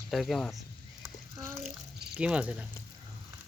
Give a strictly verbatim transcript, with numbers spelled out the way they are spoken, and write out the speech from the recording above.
এটা কি মাছ? কি মাছ এটা?